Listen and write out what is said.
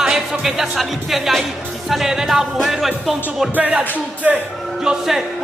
Eso que ya saliste de ahí. Si sale del agujero es tonto volver al dulce. Yo sé.